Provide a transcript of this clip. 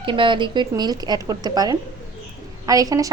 কিংবা liquid milk add করতে পারেন। আর এখানে।